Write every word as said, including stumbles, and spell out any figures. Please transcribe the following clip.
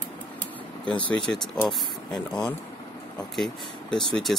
You can switch it off and on. Okay, this switch is